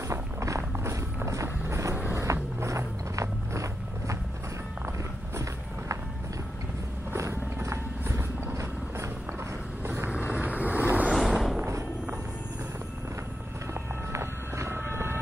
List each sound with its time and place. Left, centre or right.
0.1 s music: right
2.3 s vehicle: right
2.6 s a sound: right
9.8 s vehicle: right
10.1 s vehicle: right
11.1 s vehicle: centre
14.1 s vehicle: right